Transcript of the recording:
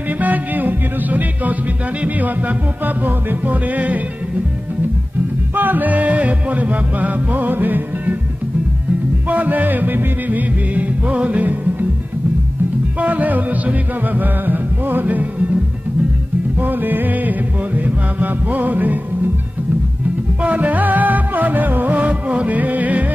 Ni mengi, ukinusurika hospitalini watakupa pole pole. Pole pole baba pole. Pole bibi bibi pole. Pole unusurika baba pole. Pole pole mama pole. Pole pole oh pole.